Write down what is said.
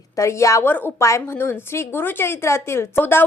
तर यावर उपाय म्हणून श्री गुरुचरित्रातील 14.